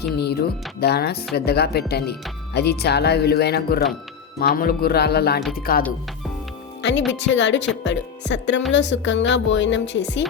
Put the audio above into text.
నీరు, దాన శ్రద్ధగా పెట్టండి. అది చాలా విలువైన గుర్రం, మామూలు గుర్రాల లాంటిది కాదు అని బిచ్చగాడు చెప్పాడు. సత్రంలో సుఖంగా భోజనం చేసి.